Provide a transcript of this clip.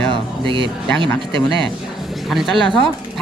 근데 이게 양이 많기 때문에 반을 잘라서.